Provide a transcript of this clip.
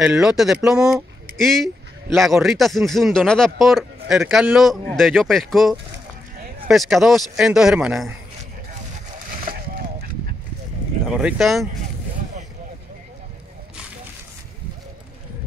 El lote de plomo y la gorrita Zum Zum donada por el Carlos de Yo Pesco, Pescados en Dos Hermanas. La gorrita.